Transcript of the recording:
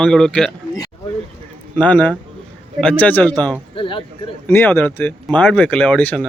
ಹೇಳೋಕೆ ನಾನು ಅಚ್ಚಾ ಚಲ್ತಾವ್. ನೀ ಯಾವ್ದು ಹೇಳ್ತಿ? ಮಾಡ್ಬೇಕಲ್ಲ ಆಡಿಷನ್.